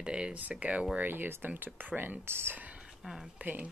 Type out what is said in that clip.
Days ago where I used them to print, paint.